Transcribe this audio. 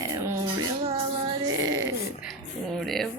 ওরে বাবা রে, ওরে।